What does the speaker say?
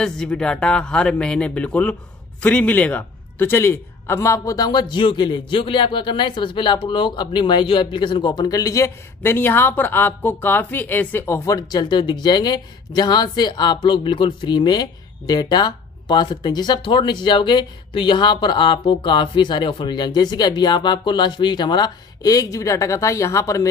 10 GB data हर महीने बिल्कुल free मिलेगा। तो चलिए अब मैं आपको बताऊंगा जियो के लिए। जियो के लिए आपको क्या करना है, सबसे पहले आप लोग अपनी माई जियो एप्लीकेशन को ओपन कर लीजिए। Then यहाँ पर आपको काफ़ी ऐसे ऑफर चलते हुए दिख जाएंगे जहां से आप लोग बिल्कुल फ्री में डेटा पा सकते हैं। जैसे आप थोड़ा नीचे जाओगे तो यहाँ पर आपको काफ़ी सारे ऑफर मिल जाएंगे। जैसे कि अभी यहाँ पर आपको लास्ट विजिट हमारा 1 GB data का था, यहाँ पर।